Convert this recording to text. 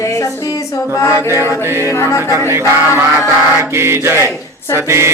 सती सौभाग्यवती मणिकर्णिका माता की जय. सती.